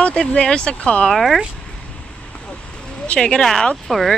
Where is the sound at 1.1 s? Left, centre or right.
Centre.